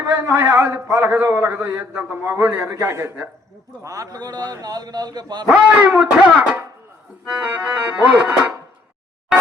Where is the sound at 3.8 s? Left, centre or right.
Right.